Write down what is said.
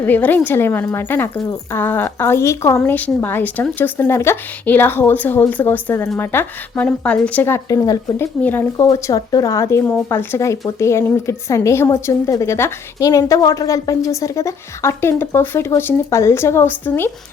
వివరించలేమన్నమాట. నాకు ఈ కాంబినేషన్ బాగా ఇష్టం. చూస్తున్నారుగా, ఇలా హోల్స్ హోల్స్గా వస్తుంది అనమాట. మనం పల్చగా అట్టుని కలుపుకుంటే మీరు అనుకోవచ్చు అట్టు రాదేమో పల్చగా అయిపోతే అని మీకు సందేహం వచ్చి ఉంటుంది కదా. నేను ఎంత వాటర్ కలిపాను చూసారు కదా, అట్టు ఎంత పర్ఫెక్ట్గా వచ్చింది, పల్చగా వస్తుంది.